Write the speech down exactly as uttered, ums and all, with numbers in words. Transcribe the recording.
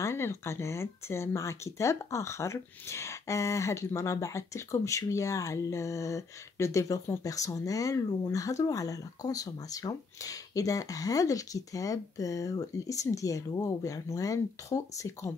على القناة مع كتاب آخر. آه هاد المرة بعدت لكم شوية على le développement personnel ونهضروا على la consommation. إذا هذا الكتاب آه الاسم ديالو هو بعنوان Trop c'est.